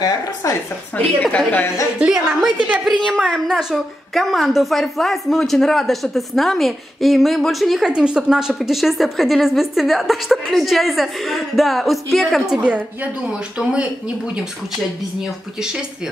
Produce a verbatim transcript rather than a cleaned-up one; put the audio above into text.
Какая красавица, посмотрите, какая, да? Лена, мы тебя принимаем в нашу команду Fireflies. Мы очень рады, что ты с нами. И мы больше не хотим, чтобы наши путешествия обходились без тебя. Так что включайся. Да, успехов тебе. Я думаю, я думаю, что мы не будем скучать без нее в путешествиях.